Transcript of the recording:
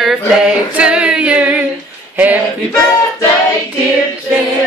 Birthday to you. Happy birthday, dear Jen.